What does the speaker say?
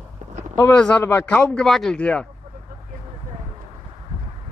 Aber das hat aber kaum gewackelt hier.